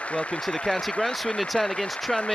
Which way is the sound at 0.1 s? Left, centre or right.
Left.